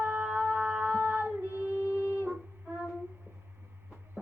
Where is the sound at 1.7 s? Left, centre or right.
Left.